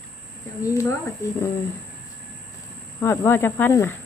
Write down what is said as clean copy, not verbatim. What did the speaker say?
จะมีบ่ว่าติ อืม ฮอดบ่จักพันน่ะ